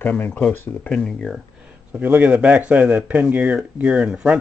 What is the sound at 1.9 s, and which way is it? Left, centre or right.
Speech, right.